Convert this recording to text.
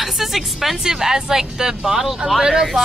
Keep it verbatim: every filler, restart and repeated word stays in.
This is expensive as like the bottled A water.